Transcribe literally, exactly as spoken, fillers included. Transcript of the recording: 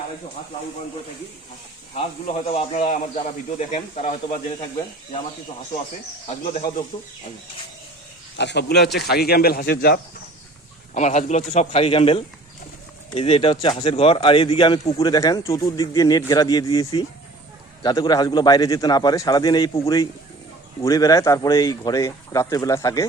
আড়াইশো হাঁস লালন পালন করে থাকি। হাঁসগুলো হয়তো বা আপনারা আমার যারা ভিডিও দেখেন তারা হয়তো বা জেনে থাকবেন যে আমার কিছু হাঁসও আছে। হাঁসগুলো দেখাও তো একটু। আর সবগুলো হচ্ছে খাকি ক্যাম্বেল হাঁসের জাত। আমার হাঁসগুলো হচ্ছে সব খাকি ক্যাম্বেল। এই যে এটা হচ্ছে হাঁসের ঘর। আর এইদিকে আমি পুকুরে দেখেন চতুর্দিক দিয়ে নেট ঘেরা দিয়ে দিয়েছি, যাতে করে হাঁসগুলো বাইরে যেতে না পারে। সারাদিন এই পুকুরেই ঘুরে বেড়ায়, তারপরে এই ঘরে রাত্রেবেলা থাকে।